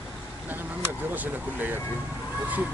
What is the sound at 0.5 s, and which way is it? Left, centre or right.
Speech, right.